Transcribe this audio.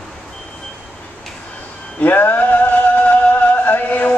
يا أيها